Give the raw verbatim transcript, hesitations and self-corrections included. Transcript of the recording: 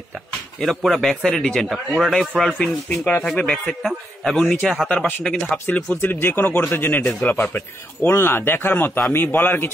এটা পুরো ব্যাক সাইডের ডিজাইনটা পুরোটাই floral print print করা থাকবে ব্যাক সাইডটা, এবং নিচে হাতার বাসনটা কিন্তু half sleeve, full sleeve, যে কোনো গ্রোথের জন্য ড্রেসগুলো পারফেক্ট। ওলনা দেখার মতো, আমি বলার কিছু।